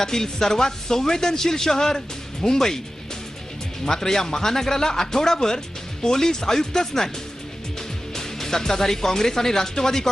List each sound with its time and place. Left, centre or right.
0.0 s speech: centre
3.8 s speech: centre